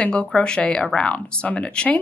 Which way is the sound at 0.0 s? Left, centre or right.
Centre.